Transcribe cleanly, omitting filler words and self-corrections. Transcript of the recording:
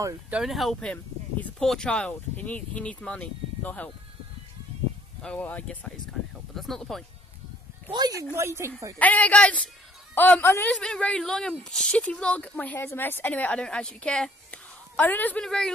No, don't help him. He's a poor child. He needs money, not help. Oh, well, I guess that is kind of help, but that's not the point. Why are you taking photos? Anyway, guys, I know it's been a very long and shitty vlog. My hair's a mess. Anyway, I don't actually care. I know it's been a very